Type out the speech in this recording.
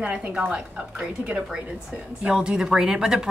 Then I think I'll like upgrade to get a braided soon. So. You'll do the braided, but the